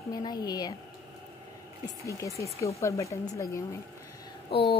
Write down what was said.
में ना ये है इस तरीके से, इसके ऊपर बटन्स लगे हुए हैं। और।